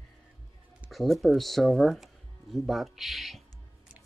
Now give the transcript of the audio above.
Clippers silver, Zubac.